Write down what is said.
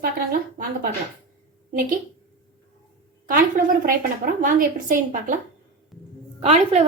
பார்க்குறாங்களா? வாங்க பார்க்கலாம். இன்றைக்கி காலிஃப்ளவர் ஃப்ரை பண்ண போகிறோம். வாங்க எப்படி செய்யணும்னு பார்க்கலாம். காலிஃப்ளவர்.